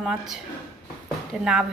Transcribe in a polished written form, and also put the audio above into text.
মাছ না।